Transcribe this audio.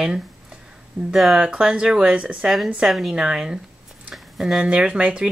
The cleanser was $7.79. And then there's my $3